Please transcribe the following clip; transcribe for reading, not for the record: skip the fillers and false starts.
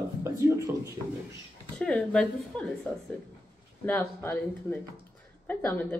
Բայց 7 հոգի են вообще։ Չէ, բայց դու սխալ ես ասել։ Լավ, արի ընդունենք։ Բայց ամեն դեպքում։